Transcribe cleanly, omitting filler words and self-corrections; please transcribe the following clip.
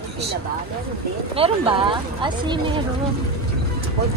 Sila ba? Meron din. Meron ba? Ah, sí, meron.